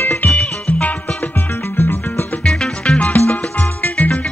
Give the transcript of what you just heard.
(no speech)